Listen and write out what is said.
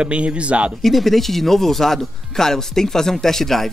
Bem revisado. Independente de novo ou usado, cara, você tem que fazer um test drive.